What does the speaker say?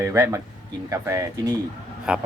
แวะมากินกาแฟที่นี่ ครับ